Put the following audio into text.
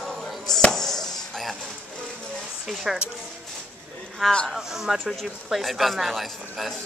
I have them. Are you sure? How much would you place on I bet my that? life.